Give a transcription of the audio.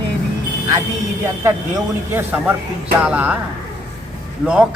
అది ఇది అంతా దేవునికే సమర్పించాలా.